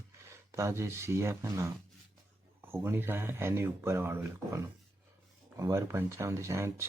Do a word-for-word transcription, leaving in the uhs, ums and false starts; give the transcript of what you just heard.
તો આ જે સીએફ ને ઓગણીસ, એની ઉપરવાળું લખવાનું. વર્ગ પંચાવનથી સાઠ.